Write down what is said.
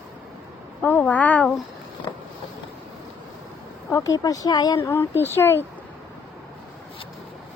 Oh, wow. Okay pa siya. Ayan, oh, t-shirt.